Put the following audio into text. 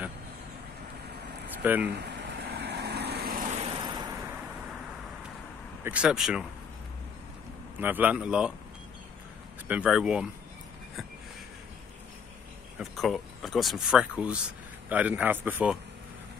It's been exceptional, and I've learnt a lot. It's been very warm. I've got some freckles that I didn't have before.